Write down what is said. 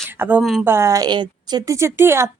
അപ്പം ചെത്തി ചെത്തി.